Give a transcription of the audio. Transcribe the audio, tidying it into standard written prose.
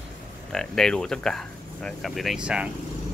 Đấy, đầy đủ tất cả. Đấy, cảm biến ánh sáng.